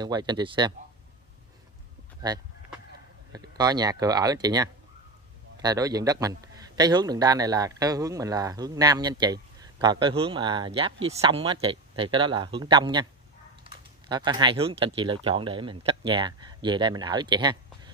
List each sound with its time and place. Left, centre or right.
0.0 s a man's voice: centre
2.2 s a man's voice: centre